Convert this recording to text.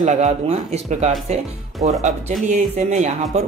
लगा दूंगा इस प्रकार से। और अब चलिए इसे मैं यहाँ पर